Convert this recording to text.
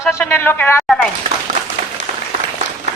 প্রশাসনের লোকেরা জানাই।